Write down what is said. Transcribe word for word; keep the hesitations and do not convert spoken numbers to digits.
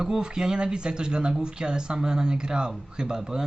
Główki, ja nienawidzę, jak ktoś gra na główki, ale sam będę na nie grał. Chyba, bo.